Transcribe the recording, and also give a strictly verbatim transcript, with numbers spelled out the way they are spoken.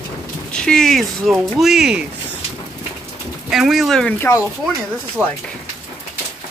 Jeez Louise. And we live in California. This is like